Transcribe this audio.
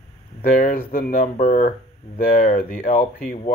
There's the number there, the LP1.